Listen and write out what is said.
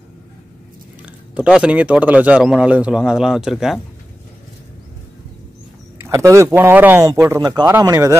தொட்டாசினிங்க தோட்டத்தில் வச்சா ரொம்ப நல்லதுன்னு சொல்லுவாங்க, அதெல்லாம் வச்சுருக்கேன். அடுத்தது போன வாரம் போட்டிருந்த காராமணி விதை,